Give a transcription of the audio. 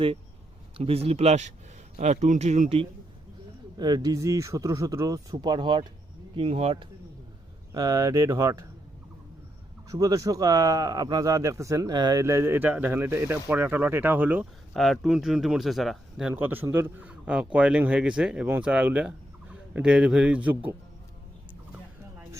Bijli plus 2020, DG 1717, super hot, king hot, red hot. সুপ্রিয় দর্শক, আপনারা যা দেখতেছেন, এটা দেখেন, এটা এটা পরে একটা লট, এটা হলো 2020 মরিচের চারা। দেখেন কত সুন্দর কয়েলিং হয়ে গেছে এবং চারাগুলো ডেলিভারি যোগ্য।